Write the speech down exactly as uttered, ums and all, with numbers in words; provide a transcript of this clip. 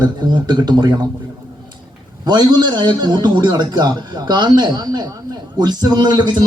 കൂട്ടുകെട്ട് മുറിയണം. വൈകുന്നേരമായ കൂട്ടുകൂടി നടക്കുക. കാണണേ, ഉത്സവങ്ങളിലൊക്കെ ചെന്ന്.